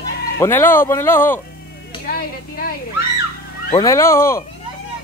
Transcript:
Pon el ojo, pon el ojo. Tira aire, tira aire. Pon el ojo.